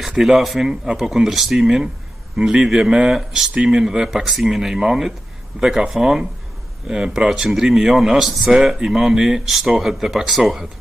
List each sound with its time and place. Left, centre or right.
0.2 s speech: centre